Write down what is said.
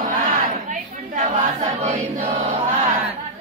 వైకుంఠవాస గోవిందో.